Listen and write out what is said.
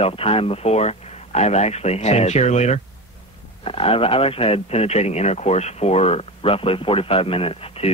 Time before. I've actually had Same cheerleader. I've actually had penetrating intercourse for roughly 45 minutes to